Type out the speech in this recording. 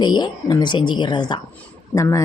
நம்ம செஞ்சுக்கிறது தான். நம்ம.